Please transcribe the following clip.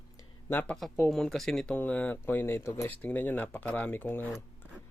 Napaka-common kasi nitong coin na ito, guys. Tingnan nyo, napakarami kong